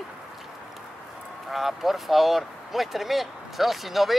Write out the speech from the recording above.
Ah, por favor, muéstreme. Yo si no veo.